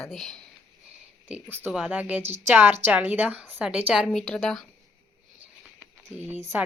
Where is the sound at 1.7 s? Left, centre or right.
Centre.